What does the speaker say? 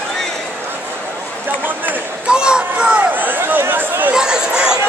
Got 1 minute. Go after him! Let's go, let's go. Get his hand.